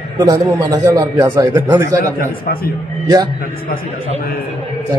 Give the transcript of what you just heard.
Itu nanti memanasnya luar biasa itu. Nanti saya nggak Diantisipasi ya? Ya. Diantisipasi nggak sampai.